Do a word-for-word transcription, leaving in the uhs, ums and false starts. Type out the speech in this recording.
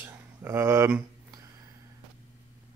Um,